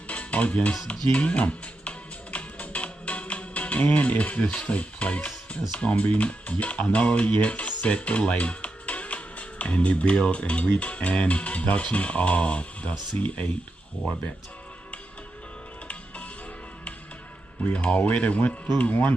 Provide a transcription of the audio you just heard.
against GM. And if this takes place, it's going to be another yet set delay in the build and production of the C8 Corvette. We already went through one